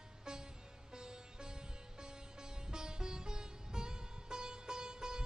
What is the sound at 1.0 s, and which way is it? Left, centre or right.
Music, right.